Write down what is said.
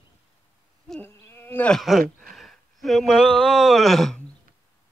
Mơ.